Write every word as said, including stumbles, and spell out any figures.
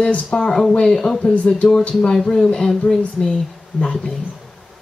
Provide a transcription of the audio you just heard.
Lives far away opens the door to my room and brings me nothing.